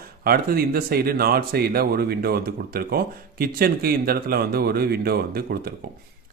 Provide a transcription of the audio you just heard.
அடுத்தது இந்த side north சைடில் ஒரு விண்டோ வந்து கொடுத்துருக்கோம். கிச்சனுக்கு இந்த இடத்துல வந்து ஒரு விண்டோ வந்து கொடுத்துருக்கோம்.